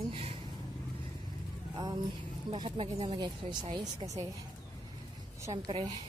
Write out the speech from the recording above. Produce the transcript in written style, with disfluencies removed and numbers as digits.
Bakit maganda mag-exercise? Kasi, syempre,